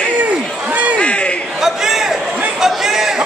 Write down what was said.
Knee! Again! Again!